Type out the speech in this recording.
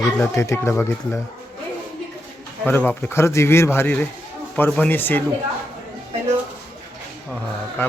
बघितलं ते तिकडे बघितलं. अरे बापरे, खरंच ही विहीर भारी रे. परभणी सेलू. हा, काय.